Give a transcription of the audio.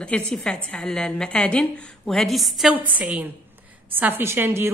الارتفاع تاع المآذن، وهذه 96. صافي شنديرو؟